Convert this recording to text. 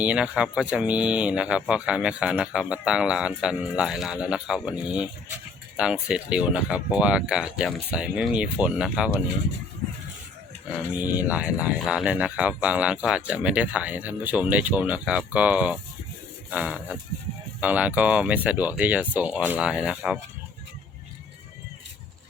นี้นะครับก็จะมีนะครับพ่อค้าแม่ค้านะครับ มาตั้งร้านกันหลายร้านแล้วนะครับ วันนี้ ตั้งเสร็จเร็วนะครับ เพราะว่าอากาศแจ่มใสไม่มีฝนนะครับ วันนี้ มีหลายหลายร้านเลยนะครับ บางร้านก็อาจจะไม่ได้ถ่ายให้ท่านผู้ชมได้ชมนะครับ ก็ บางร้านก็ไม่สะดวกที่จะส่งออนไลน์นะครับ